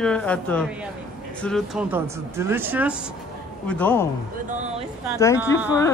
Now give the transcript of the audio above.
Here at the Tsurutontan, it's a delicious udon. Udon. Thank you for